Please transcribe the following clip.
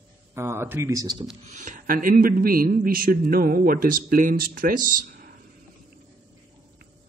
A 3D system. And in between, we should know what is plane stress.